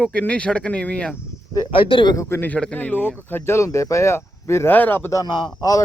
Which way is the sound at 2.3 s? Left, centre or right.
Left.